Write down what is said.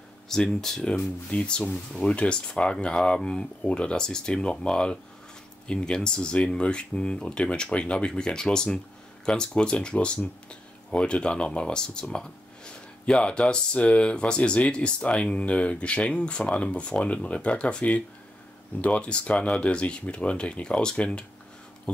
Sind, die zum Röhrtest Fragen haben oder das System nochmal in Gänze sehen möchten, und dementsprechend habe ich mich entschlossen, ganz kurz entschlossen, heute da nochmal was zu machen. Ja, das, was ihr seht, ist ein Geschenk von einem befreundeten Repair-Café. Dort ist keiner, der sich mit Röhrentechnik auskennt. Und